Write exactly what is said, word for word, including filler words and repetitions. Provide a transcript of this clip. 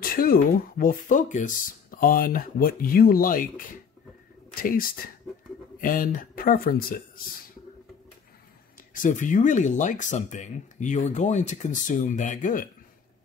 Two will focus on what you like, taste, and preferences. So if you really like something, you're going to consume that good.